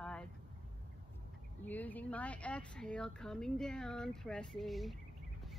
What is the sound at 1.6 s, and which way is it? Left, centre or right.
Speech, centre.